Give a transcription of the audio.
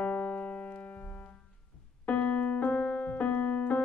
(no speech)